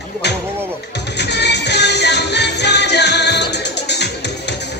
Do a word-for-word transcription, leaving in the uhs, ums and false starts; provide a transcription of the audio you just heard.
Let's tie down, let's tie down.